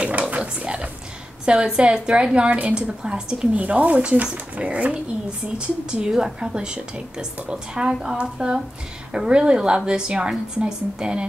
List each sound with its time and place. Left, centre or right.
0.4 s a woman's voice: right